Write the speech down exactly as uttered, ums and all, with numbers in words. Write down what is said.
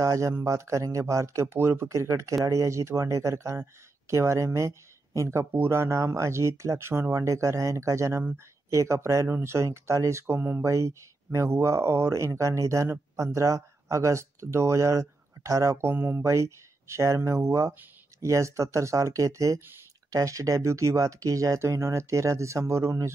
आज हम बात करेंगे भारत के पूर्व क्रिकेट खिलाड़ी अजीत वाडेकर का के बारे में। इनका पूरा नाम अजीत लक्ष्मण वाडेकर है। इनका जन्म एक अप्रैल उन्नीस सौ इकतालीस को मुंबई में हुआ और इनका निधन पंद्रह अगस्त दो हज़ार अठारह को मुंबई शहर में हुआ। यह सतहत्तर साल के थे। टेस्ट डेब्यू की बात की जाए तो इन्होंने तेरह दिसंबर उन्नीस।